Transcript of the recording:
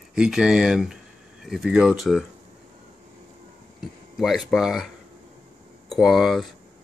He can, if you go to White Spy, Quas,